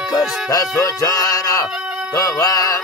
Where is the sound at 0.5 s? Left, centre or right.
Left.